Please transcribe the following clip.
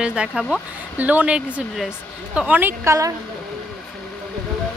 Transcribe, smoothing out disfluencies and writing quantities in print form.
দেখাবো, লোনের কিছু ড্রেস। তো অনেক কালার।